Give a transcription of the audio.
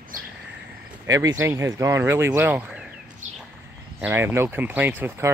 Everything has gone really well, and I have no complaints with